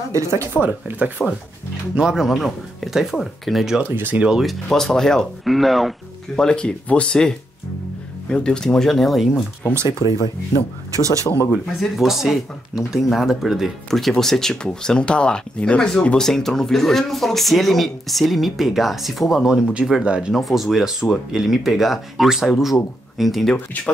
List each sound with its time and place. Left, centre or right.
0.1 s speech: right
0.6 s speech: right
2.0 s speech: centre
3.8 s speech: right
4.2 s speech: centre
4.6 s speech: centre
9.3 s speech: centre
9.8 s speech: left
11.2 s speech: left
11.6 s speech: centre
20.3 s speech: centre